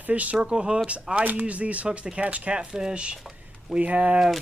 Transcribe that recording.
Fish circle hooks. I use these hooks to catch catfish. We have